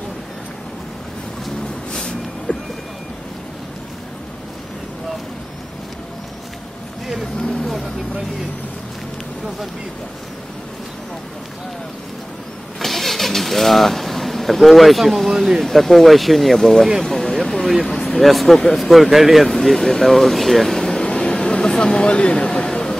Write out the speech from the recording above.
Тоже не проедешь. Все забито. Да, такого еще не было. Не было. Я тоже ехал. Я сколько лет здесь, это вообще. Это до самого Леня такое.